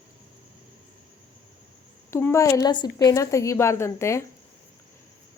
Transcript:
ತುಂಬ ಎಲ್ಲ ಸಿಪ್ಪೆನ ತೆಗಿಬಾರ್ದಂತೆ.